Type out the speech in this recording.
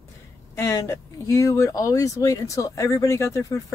And you would always wait until everybody got their food.